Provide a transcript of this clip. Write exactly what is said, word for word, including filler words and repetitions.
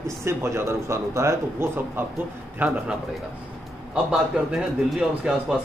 इससे बहुत ज़्यादा नुकसान होता है, तो वो सब आपको ध्यान रखना पड़ेगा। अब बात करते हैं दिल्ली और उसके आसपास।